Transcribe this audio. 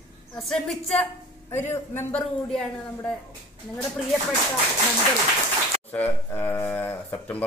ശ്രമിച്ച ഒരു മെമ്പർ കൂടിയാണ് നിങ്ങളുടെ പ്രിയപ്പെട്ട മെമ്പർ. പക്ഷേ സെപ്റ്റംബർ.